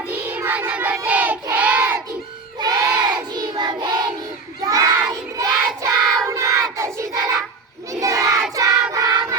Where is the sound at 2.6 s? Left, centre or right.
Right.